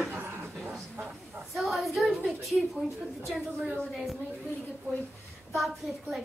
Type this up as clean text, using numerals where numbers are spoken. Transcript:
So I was going to make 2 points, but the gentleman over there has made a really good point about political